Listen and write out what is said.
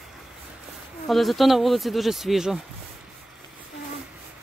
Але зато на вулиці дуже свіжо.